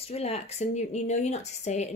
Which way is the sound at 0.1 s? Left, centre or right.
Left.